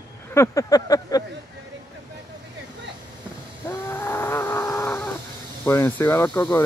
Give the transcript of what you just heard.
Por encima de los cocodrilos.